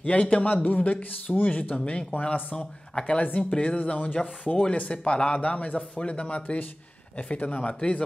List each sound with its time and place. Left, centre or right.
0.0 s speech: left
2.1 s speech: left
2.5 s speech: centre
6.4 s speech: left